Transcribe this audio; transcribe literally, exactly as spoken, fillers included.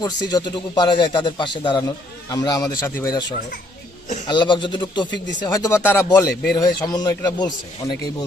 করছি যতটুকু পারা যায় তাদের পাশে দাঁড়ানোর, আমরা আমাদের সাথী ভাইরা সহ। আল্লাহপাক যতটুকু তৌফিক দিছে, হয়তোবা তারা বলে বের হয়ে সমন্বয়করা বলছে, অনেকেই বলছে।